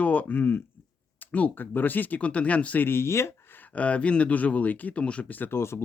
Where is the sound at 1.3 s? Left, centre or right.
Left.